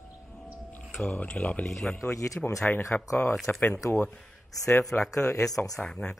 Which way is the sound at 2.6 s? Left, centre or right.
Left.